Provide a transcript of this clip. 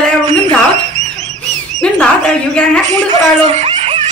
Leo luôn, nín thở. Nín thở theo Diệu Giang hát muốn đứt hơi luôn.